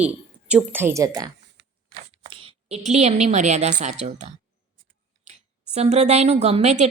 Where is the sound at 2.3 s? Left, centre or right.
Right.